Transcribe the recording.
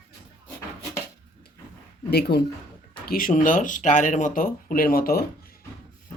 দেখুন কি সুন্দর স্টারের মতো, ফুলের মতো।